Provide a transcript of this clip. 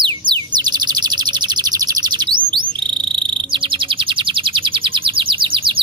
(no speech)